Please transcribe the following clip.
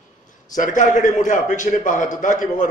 सरकारकडे मोठ्या अपेक्षेने पाहत होता की बाबा.